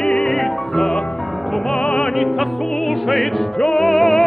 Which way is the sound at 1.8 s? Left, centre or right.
Left.